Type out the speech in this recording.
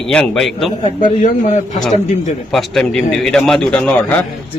Young ভাই একদম। একবার ইয়াং, মানে ফার্স্ট টাইম ডিম দেবে। ফার্স্ট টাইম ডিম দিবে। এটা মাদি, ওটা নর। হ্যাঁ।